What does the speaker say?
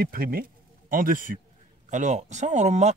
Déprimé en dessus. Alors, ça, on remarque.